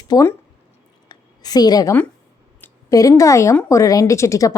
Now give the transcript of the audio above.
Spoon சீரகம், பெருங்காயம் ஒரு 2 சிட்டிகை.